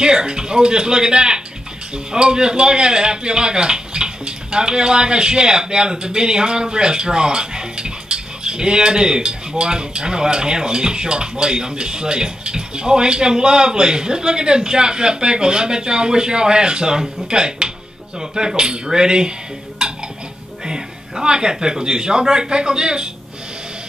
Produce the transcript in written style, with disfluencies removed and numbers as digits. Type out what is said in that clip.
Here. Oh, just look at that. Oh, just look at it. I feel like a chef down at the Benihana restaurant. Yeah, I do. Boy, I know how to handle me a sharp blade. I'm just saying. Oh, ain't them lovely? Just look at them chopped up pickles. I bet y'all wish y'all had some. Okay, so my pickles is ready. Man, I like that pickle juice. Y'all drink pickle juice?